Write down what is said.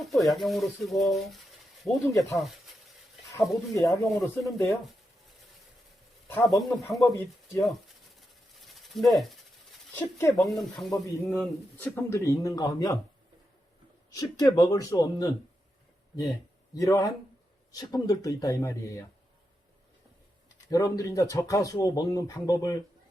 쑥도 약용으로 쓰고 모든 게 다 모든 게 약용으로 쓰는데요. 다 먹는 방법이 있지요. 근데 쉽게 먹는 방법이 있는 식품들이 있는가 하면 쉽게 먹을 수 없는 이러한 식품들도 있다 이 말이에요. 여러분들이 이제 적하수오 먹는 방법을